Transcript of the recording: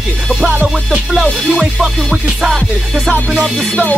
Apollo with the flow, you ain't fucking with this hotness. That's hopping off the stove.